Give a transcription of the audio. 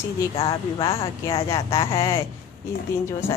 जी का विवाह किया जाता है। इस दिन जो।